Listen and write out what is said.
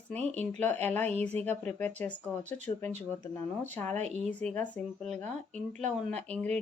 ఇంట్లో ఎలా ఈజీగా ప్రిపేర్ చేసుకోవచ్చో చూపించబోతున్నాను. చాలా ఈజీగా, సింపుల్గా ఇంట్లో ఉన్న.